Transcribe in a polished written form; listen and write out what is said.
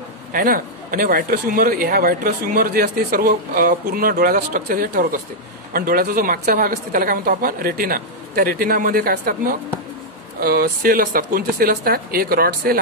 आहे ना? आणि व्हायट्रस ह्युमर, ह्या व्हायट्रस ह्युमर जे असते सर्व पूर्ण डोळ्याचा स्ट्रक्चर हे ठरवत असते. आणि डोळ्याचा जो मागचा भाग असते त्याला काय म्हणतो आपण? रेटिना. त्या रेटिनामध्ये काय असतात मग? सेल असतात. कोणते सेल असतात? एक रॉड सेल.